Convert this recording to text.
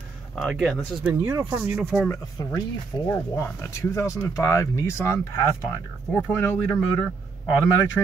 Again, this has been Uniform Uniform 341, a 2005 Nissan Pathfinder, 4.0 liter motor, automatic transmission.